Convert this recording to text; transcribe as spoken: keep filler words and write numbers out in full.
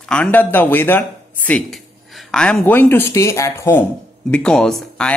Under the weather, sick. I am going to stay at home because I.